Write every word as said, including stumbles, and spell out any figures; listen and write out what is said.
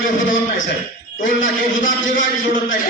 सुद्धा होत नाही साहेब. टोल नाक्यावर सुद्धा आमची गाडी सोडत नाही.